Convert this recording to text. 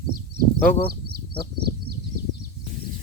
Go go.